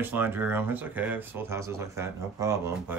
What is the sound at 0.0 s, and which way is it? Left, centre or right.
Speech, centre.